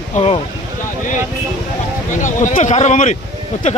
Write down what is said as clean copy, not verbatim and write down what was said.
ఓ కొత్త కర్ర మరి కొత్త.